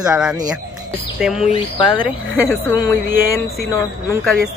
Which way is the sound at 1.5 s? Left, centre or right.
Centre.